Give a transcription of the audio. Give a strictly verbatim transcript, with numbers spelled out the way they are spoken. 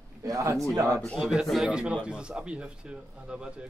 Uh, Ja, Tina hat. Oh, wir hätten eigentlich mal noch dieses Abi-Heft hier. Ah, da wart ihr ja.